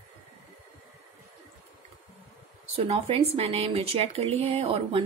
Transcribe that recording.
So now friends, मैंने मिर्ची add कर ली है और 1